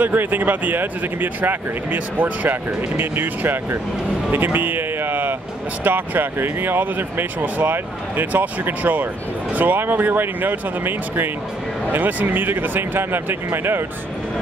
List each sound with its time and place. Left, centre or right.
0.0 s speech: right